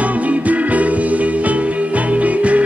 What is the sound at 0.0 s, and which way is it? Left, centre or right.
Music, right.